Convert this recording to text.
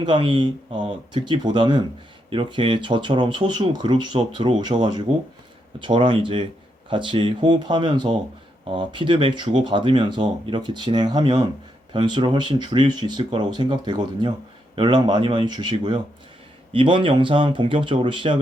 강의 듣기보다는 이렇게 저처럼 소수 그룹 수업 들어오셔가지고 저랑 이제 같이 호흡하면서 피드백 주고받으면서 이렇게 진행하면 변수를 훨씬 줄일 수 있을 거라고 생각되거든요. 연락 많이 많이 주시고요. 이번 영상 본격적으로 시작을